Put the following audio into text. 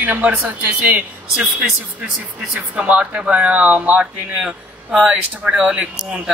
Numbers వచ్చేసి Swift Swift Swift Swift మారుతిని ఇష్టపడే వాళ్ళు ఎక్కువ ఉంటారు.